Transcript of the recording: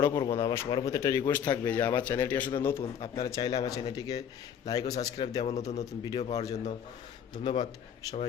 করবো না। আমার সবার প্রতি একটা রিকোয়েস্ট থাকবে যে আমার চ্যানেলটি আসলে নতুন, আপনারা চাইলে আমার চ্যানেলটিকে লাইক ও সাবস্ক্রাইব দিয়ে আমার নতুন নতুন ভিডিও পাওয়ার জন্য। ধন্যবাদ সবাই।